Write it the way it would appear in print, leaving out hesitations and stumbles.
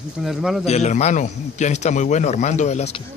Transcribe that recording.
Y con el hermano también. Y el hermano, un pianista muy bueno, Armando Velázquez.